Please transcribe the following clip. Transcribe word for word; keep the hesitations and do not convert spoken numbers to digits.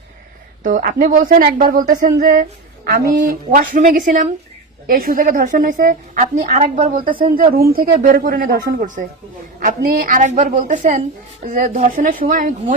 তো আপনি বলছেন, একবার বলতেছেন যে আমি ওয়াশরুমে গেছিলাম, এই সুযোগে ধর্ষণ হয়েছে। আপনি আরেকবার বলতেছেন যে রুম থেকে বের করে নিয়ে ধর্ষণ করছে। আপনি আরেকবার বলতেছেন যে ধর্ষণের সময় আমি ঘুমোই।